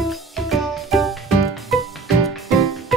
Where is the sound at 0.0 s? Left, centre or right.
Centre.